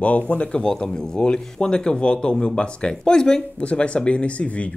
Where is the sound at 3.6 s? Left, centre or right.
Left.